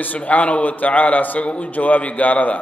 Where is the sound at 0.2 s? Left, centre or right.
Left.